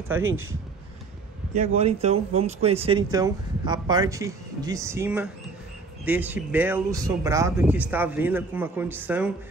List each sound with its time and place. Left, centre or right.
0.2 s speech: right
1.8 s speech: right; by 9.3 s centre